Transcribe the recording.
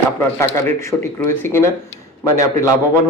আপনার টাকা রেট সঠিক রয়েছে কিনা, মানে আপনি লাভবান।